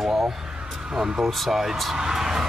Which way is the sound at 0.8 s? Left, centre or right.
Centre.